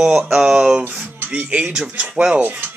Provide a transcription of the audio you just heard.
Of the age of 12.